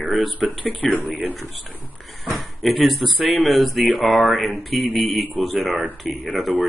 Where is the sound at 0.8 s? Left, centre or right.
Left.